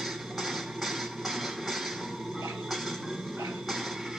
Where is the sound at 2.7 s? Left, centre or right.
Centre.